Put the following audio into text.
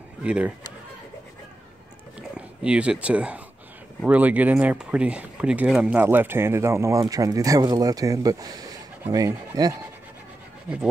Either use it to really get in there pretty good. I'm not left-handed. I don't know why I'm trying to do that with a left hand, but I mean, yeah, it